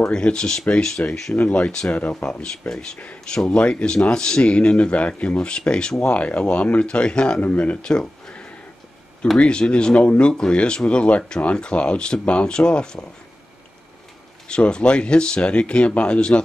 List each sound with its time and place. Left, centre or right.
0.0 s speech: left
1.3 s speech: left
2.6 s speech: left
4.9 s speech: left
6.9 s speech: left
9.4 s speech: left
14.5 s speech: left